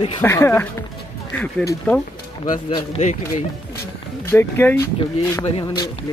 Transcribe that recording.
फिर तो बस देख गई, देख के ही, क्योंकि एक बार हमने।